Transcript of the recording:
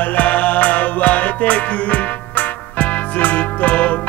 われてく。ずっと。